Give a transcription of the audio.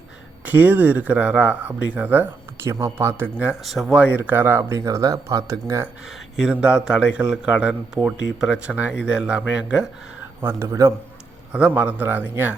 கேது இருக்கிறாரா அப்படிங்கிறத முக்கியமாக பார்த்துக்குங்க. செவ்வாய் இருக்காரா அப்படிங்கிறத பார்த்துக்குங்க. இருந்தால் தடைகள், கடன், போட்டி, பிரச்சனை இது எல்லாமே அங்கே வந்துவிடும். அதை மறந்துடாதீங்க.